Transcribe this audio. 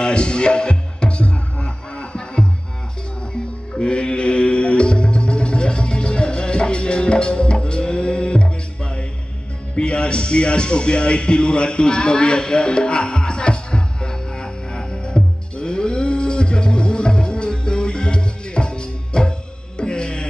Pias-pias oge ai 300 mah biasa. Jeung luhur-luhur teuing.